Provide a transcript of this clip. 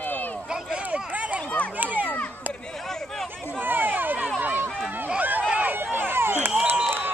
Hey, get him! Get him! All right. There you go. This is nice.